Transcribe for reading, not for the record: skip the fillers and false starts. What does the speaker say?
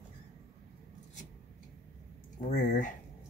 Rear.